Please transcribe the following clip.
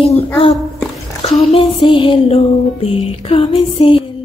Up, come and say hello, bear, come and say hello.